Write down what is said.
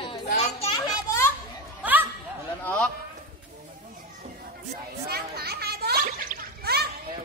Sang trái hai bước. Bước. Lên ớt. Sang phải hai bước. Bước.